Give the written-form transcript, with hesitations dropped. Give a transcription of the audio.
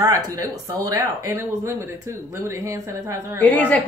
Tried to. They were sold out, and it was limited too. Limited hand sanitizer. It is a